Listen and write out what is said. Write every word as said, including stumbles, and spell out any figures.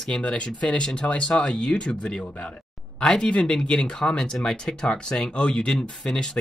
Game that I should finish until I saw a YouTube video about it. I've even been getting comments in my TikTok saying, oh, you didn't finish the